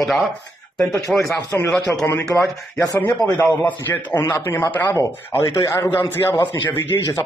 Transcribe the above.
Tento človek so mnou začal komunikovať. Ja som nepovedal vlastne, že on na to nemá právo, ale to je arogancia vlastne, že vidí, že sa